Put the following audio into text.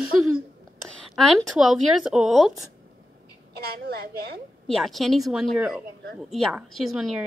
I'm 12 years old. And I'm 11. Yeah, Candy's 1 year younger. Yeah, she's 1 year.